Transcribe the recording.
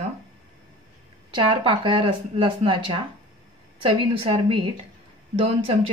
4 पाकळ्या लसणाच्या, चवीनुसार मीठ, 2 चमचे.